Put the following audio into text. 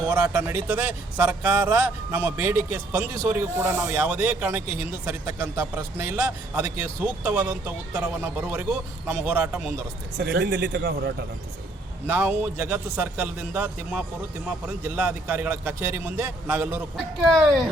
ಹೋರಾಟ ನಡೀತದೆ. ಸರ್ಕಾರ ನಮ್ಮ ಬೇಡಿಕೆ ಸ್ಪಂದಿಸುವವರೆಗೂ ಕೂಡ ನಾವು ಯಾವುದೇ ಕಾರಣಕ್ಕೆ ಹಿಂದೆ ಸರಿತಕ್ಕಂಥ ಪ್ರಶ್ನೆ ಇಲ್ಲ. ಅದಕ್ಕೆ ಸೂಕ್ತವಾದಂಥ ಉತ್ತರವನ್ನು ಬರುವವರೆಗೂ ನಮ್ಮ ಹೋರಾಟ ಮುಂದುವರಿಸ್ತೇವೆ. ಸರ್, ಎಲ್ಲಿಂದ ಎಲ್ಲಿ ತನಕ ಹೋರಾಟ ಅದಂತ ಸರ್? ನಾವು ಜಗತ್ ಸರ್ಕಲ್ದಿಂದ ತಿಮ್ಮಾಪುರ, ತಿಮ್ಮಾಪುರ ಜಿಲ್ಲಾಧಿಕಾರಿಗಳ ಕಚೇರಿ ಮುಂದೆ ನಾವೆಲ್ಲರೂ ಕೂಡ.